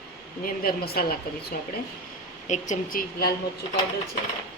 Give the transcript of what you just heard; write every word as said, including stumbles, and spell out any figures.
એની અંદર મસાલા કરીશું આપણે. એક ચમચી લાલ મરચું પાવડર છે.